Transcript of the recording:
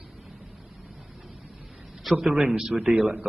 He took the rings to a dealer, got